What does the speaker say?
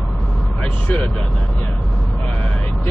I should have done that, yeah. I